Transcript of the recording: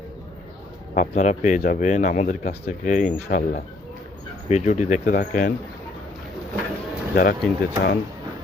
আপনারা পেয়ে যাবেন আমাদের কাছ থেকে ইনশাল্লাহ। ভিডিওটি দেখতে থাকেন, যারা কিনতে চান।